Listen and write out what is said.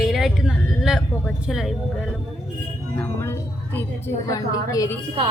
വെയിലായിട്ട് നല്ല പുകച്ചലായി മുഖമെല്ലാം. നമ്മൾ തിരിച്ച് വണ്ടി കയറി.